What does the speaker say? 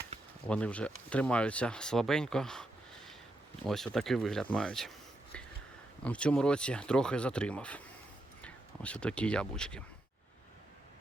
Вони вже тримаються слабенько. Ось отакий вигляд мають. В цьому році трохи затримав. Ось отакі яблучки.